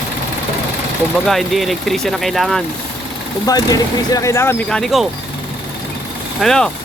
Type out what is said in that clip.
Kumbaga, hindi electrician na kailangan. Kumbaga, hindi electrician na kailangan, mekaniko. Ano?